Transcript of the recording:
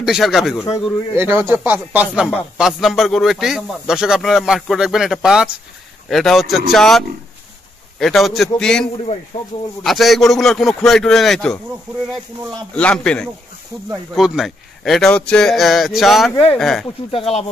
ডিশার গাভী গরু। এটা হচ্ছে 5 নাম্বার, 5 নাম্বার গরু এটি। দর্শক আপনারা মার্ক করে রাখবেন, এটা 5, এটা হচ্ছে 4, এটা হচ্ছে 3। আচ্ছা, এই গরুগুলোর কোনো খুরাই টুরাই নাই তো? লাম্পি নাই, খুদ নাই। এটা হচ্ছে 4। হ্যাঁ, প্রচুর টাকা লাভ।